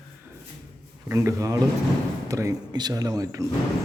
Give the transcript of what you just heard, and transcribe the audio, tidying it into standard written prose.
Front hall ഇത്രയും വിശാലമായിട്ടുണ്ട്.